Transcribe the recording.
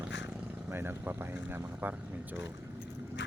May nagpapahinga, mga par, medyo.